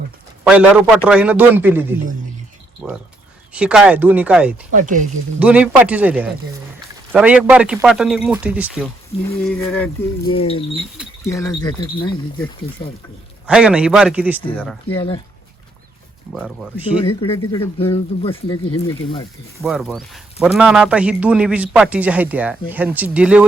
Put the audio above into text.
पहिला रुपाटरा हिनं दोन पिली दिली. बरं, ही काय आहे? दोन्ही काय आहे ती? पाठी आहे ते. दोन्ही पाठी झाली आहे. जरा एक बारकी पाट आणि एक मोठी दिसते हो. ही जरा ती त्याला झटत नाही, ही झटते सारखं. आहे का नाही? ही बारकी दिसते जरा. त्याला बर बर ही इकडे तिकडे फिरवतो, बसले की ही मिठी मारते. बर बर बर ना ना, आता ही दोन्ही बीज पाठी जी आहे त्या ह्यांची डिलिव्हरी.